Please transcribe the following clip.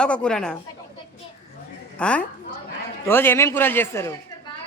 ఒక కూరనా? రోజు ఏమేమి కూరలు చేస్తారు?